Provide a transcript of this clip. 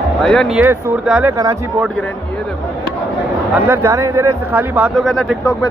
भाईजान ये सूरत हाल है कराची पोर्ट ग्रैंड की, ये देखो अंदर जाने नहीं दे रहे, खाली बातों के अंदर टिकटॉक पे।